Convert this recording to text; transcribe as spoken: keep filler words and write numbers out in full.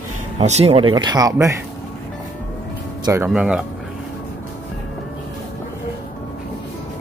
頭先我哋個塔咧就係咁樣噶啦。